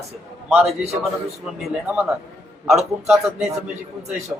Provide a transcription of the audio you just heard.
असेल. मारायच्या हिशोबानं उचलून नेलंय ना मला. अडकून काचत न्यायचं म्हणजे कोणचा हिशोब?